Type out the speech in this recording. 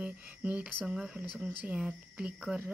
निटसँग खेल्न सक्नुहुन्छ यहाँ क्लिक गरेर।